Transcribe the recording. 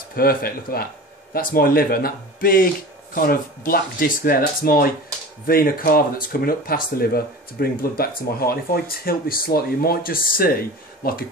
Perfect, look at that. That's my liver, and that big kind of black disc there, that's my vena cava that's coming up past the liver to bring blood back to my heart. And if I tilt this slightly, you might just see like a